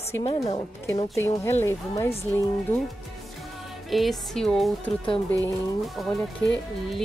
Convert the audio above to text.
Cima não, porque não tem um relevo, mas lindo. Esse outro também, olha que